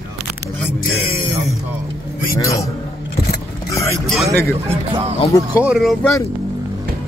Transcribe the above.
Right there. Where you go? Right there. My nigga, I'm recorded already.